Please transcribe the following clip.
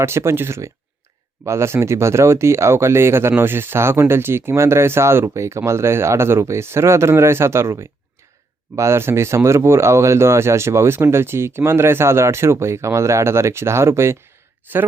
825 रुपये. बाजार समिती भद्रावती, आवक आले 1906 क्विंटलची, किमान दर आहे 6,000 रुपये, कमाल दर आहे 8,000 रुपये, सर्वसाधारण दर आहे 7,000 रुपये. बाजार समिती समुद्रपूर, आवक आले 2422 क्विंटलची, किमान दर आहे 6,800 रुपये, कमाल दर आहे 8,110 रुपये. सर्व.